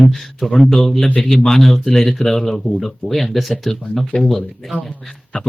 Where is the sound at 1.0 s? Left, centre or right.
Left.